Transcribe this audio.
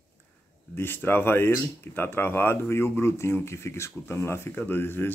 Destrava ele, que tá travado, e o brutinho que fica escutando lá fica doido. Às vezes.